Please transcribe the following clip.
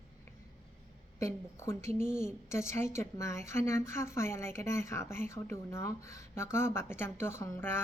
เป็นบุคคลที่นี่จะใช้จดหมายค่าน้ำค่าไฟอะไรก็ได้ค่ะเอาไปให้เขาดูเนาะแล้วก็บัตรประจำตัวของเรา